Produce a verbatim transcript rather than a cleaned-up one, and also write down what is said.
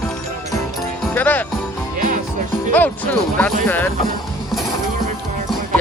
Get it. Yes, there's two. Oh, two. That's good.